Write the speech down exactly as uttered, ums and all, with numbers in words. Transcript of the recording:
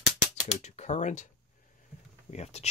Let's go to current. We have to